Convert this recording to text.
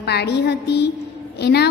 પાડી હતી. એના.